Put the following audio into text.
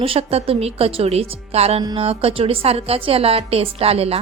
म्हणू शकता तुम्ही कचोडीच, कारण कचोडीसारखाच याला टेस्ट आलेला.